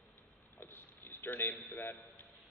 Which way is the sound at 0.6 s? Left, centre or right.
Left.